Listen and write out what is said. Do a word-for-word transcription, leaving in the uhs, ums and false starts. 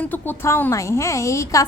কিন্তু কোথাও নাই। হ্যাঁ, এই কাজ।